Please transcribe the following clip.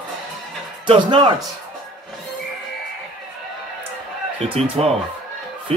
Does not! 15-12.